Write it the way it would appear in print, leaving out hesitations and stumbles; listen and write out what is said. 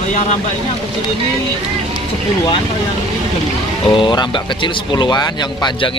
Yang rambak ini yang kecil ini 10-an, kalau yang ini 35. Oh, rambak kecil 10-an, yang panjang.